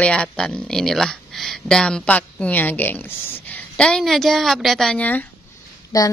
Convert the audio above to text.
Kelihatan inilah dampaknya, gengs. Dan ini aja update-nya. Dan